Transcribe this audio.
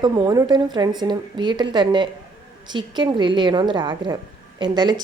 ഇപ്പോൾ മോനൂട്ടനും ഫ്രണ്ട്സിനും വീട്ടിൽ തന്നെ ചിക്കൻ ഗ്രില്ല് ചെയ്യണമെന്നൊരാഗ്രഹം. എന്തായാലും.